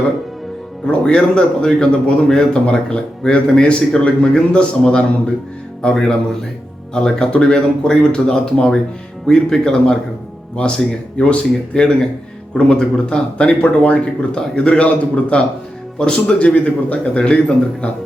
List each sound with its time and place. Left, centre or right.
1.0 s a man's voice: left
11.2 s a man's voice: left
16.4 s a man's voice: left